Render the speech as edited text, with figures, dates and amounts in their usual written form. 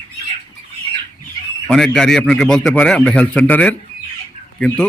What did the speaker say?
অনেক গাড়ি আপনাকে বলতে পারে আমরা হেলথ সেন্টারের, কিন্তু।